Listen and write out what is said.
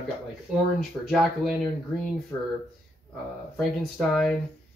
I've got like orange for Jack-o'-lantern, green for Frankenstein.